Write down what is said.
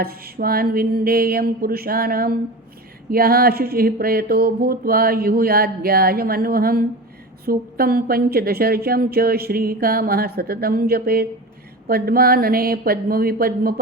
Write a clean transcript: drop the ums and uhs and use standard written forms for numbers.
श्वान् विन्देयं पुरुषाणां यः शुचिः प्रयतो भूत्वा जुहुयाद्याजमन्वहं। सूक्तं पञ्चदशर्चं च श्रीकामः सततं जपेत्। पद्मानने पद्मविपद्म।